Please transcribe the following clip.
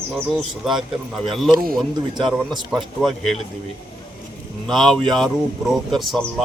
ಅವರು, ಸುಧಾಕರ್, ನಾವೆಲ್ಲರೂ ಒಂದು ವಿಚಾರವನ್ನು ಸ್ಪಷ್ಟವಾಗಿ ಹೇಳಿದ್ದೀವಿ. ನಾವು ಯಾರೂ ಬ್ರೋಕರ್ಸ್ ಅಲ್ಲ.